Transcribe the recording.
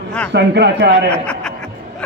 Shankaracharya.